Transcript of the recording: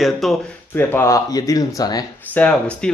Je to, tu je pa jedilnica, ne? Vse v stilu.